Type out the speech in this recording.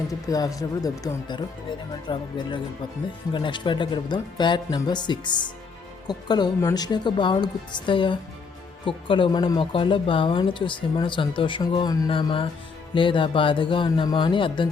అని చెప్పి ఆఫీస్లో దొబ్బుతూ ఉంటారు. వేరే మన టాపిక్ వేరేలాగా వెళ్ళిపోతుంది. ఇంకా నెక్స్ట్ ఫ్యాక్ట్లోకి వెళ్ళిపోదాం. ఫ్యాక్ట్ నెంబర్ 6, కుక్కలు మనుషుల యొక్క భావాలు గుర్తిస్తాయా? కుక్కలు మన ముఖాల్లో భావాన్ని చూసి మనం సంతోషంగా ఉన్నామా లేదా బాధగా ఉన్నామా అని అర్థం.